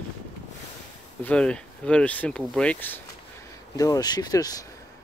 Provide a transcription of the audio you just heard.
Very, very simple brakes. There are shifters.